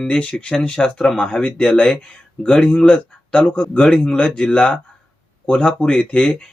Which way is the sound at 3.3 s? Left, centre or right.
Left.